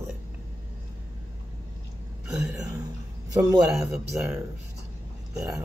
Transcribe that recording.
But from what I've observed, but I